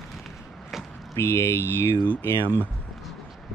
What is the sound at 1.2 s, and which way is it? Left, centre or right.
Speech, left.